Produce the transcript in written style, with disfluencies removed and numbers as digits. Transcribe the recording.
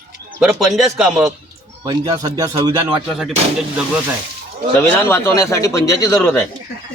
बरं, पंजाच का मग? पंजा सध्या संविधान वाचवासाठी पंजाची जरूरत आहे. संविधान वाचवण्यासाठी पंजाची जरूरत आहे.